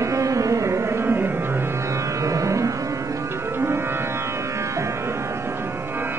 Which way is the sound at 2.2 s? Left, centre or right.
Right.